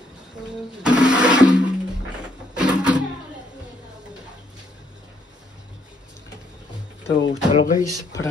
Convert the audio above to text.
તો ચાલો ગાઈસ.